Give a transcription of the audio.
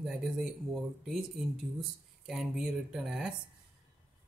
That is, the voltage induced can be written as